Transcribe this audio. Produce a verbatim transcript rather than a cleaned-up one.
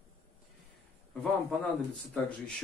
Вам понадобится также еще